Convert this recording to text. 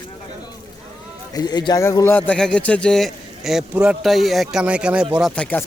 এই জায়গাগুলো দেখা গেছে যে পুরাটাই কানায় কানায় ভরা থাকে।